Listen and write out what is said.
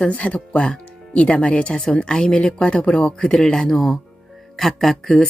사독과 이다말의 자손 아히멜렉과 더불어 그들을 나누어 각각 그